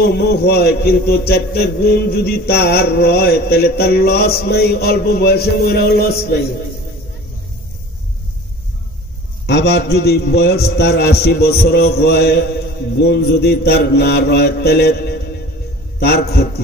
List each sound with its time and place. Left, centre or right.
0.0 s a man's voice: left
9.5 s a man's voice: left